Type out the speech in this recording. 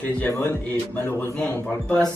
Les Diamond et malheureusement on n'en parle pas.